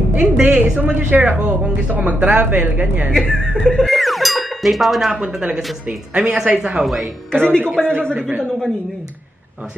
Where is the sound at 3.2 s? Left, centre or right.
Centre.